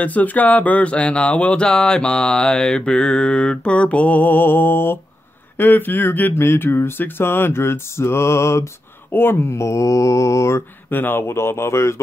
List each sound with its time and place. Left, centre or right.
0.0 s a sound: left
5.6 s speech: left
6.3 s speech: left
9.1 s speech: left
9.5 s mantra: left
10.9 s speech: left